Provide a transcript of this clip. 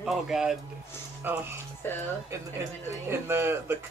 Oh God. Oh. So and the.